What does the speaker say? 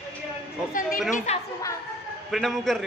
संदीप की सासू माँ। प्रणम कर रही।